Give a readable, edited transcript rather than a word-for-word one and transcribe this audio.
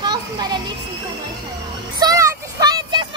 Draußen bei der nächsten Verbrecher. So Leute, ich fahr jetzt erstmal.